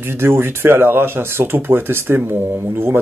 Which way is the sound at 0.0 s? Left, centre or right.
Right.